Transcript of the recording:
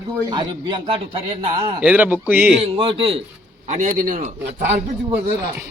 అది బియ్యం కార్డు సరేనా? ఏదిరా బుక్కు ఈ? ఇంకోటి అనేది నేను. తార్పించుకుపోతారా?